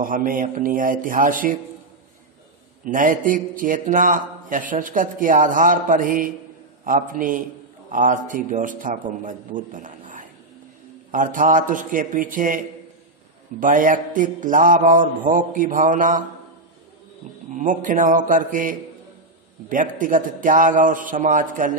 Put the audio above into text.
हमें अपनी ऐतिहासिक नैतिक चेतना या संस्कृति के आधार पर ही अपनी आर्थिक व्यवस्था को मजबूत बनाना है। अर्थात उसके पीछे वैयक्तिक लाभ और भोग की भावना मुख्य न होकर के व्यक्तिगत त्याग और समाज कल्याण।